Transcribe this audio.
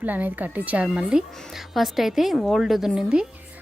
అనేది కట్టించారు మళ్ళీ. ఫస్ట్ అయితే ఓల్డ్ ఉన్నింది.